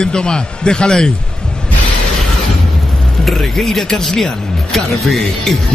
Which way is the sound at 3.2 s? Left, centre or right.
Centre.